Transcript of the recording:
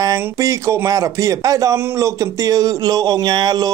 ងពីកុមារភាព។ ឯកឧត្តមលោកជំទាវលោកអុកញ៉ាលោ